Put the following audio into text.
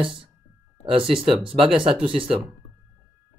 A system, sebagai satu sistem.